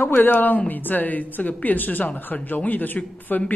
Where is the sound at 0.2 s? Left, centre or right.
Left.